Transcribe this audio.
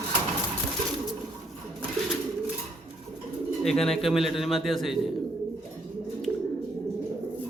এখানে একটা মিলিটারি মাদি আছে, এই যে।